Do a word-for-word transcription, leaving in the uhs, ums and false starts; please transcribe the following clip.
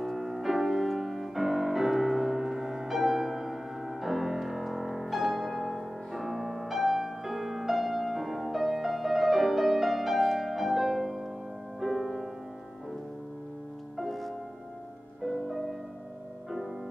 (no speech)